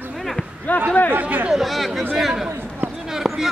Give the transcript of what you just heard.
Joacă, băi! Joacă, mână!